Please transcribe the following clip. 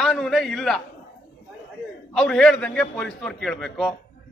ಕಾನೂನೇ ಇಲ್ಲ. ಅವ್ರು ಹೇಳ್ದಂಗೆ ಪೊಲೀಸ್ನವ್ರು ಕೇಳಬೇಕು.